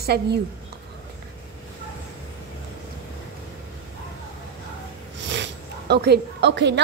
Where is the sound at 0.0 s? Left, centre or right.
Right.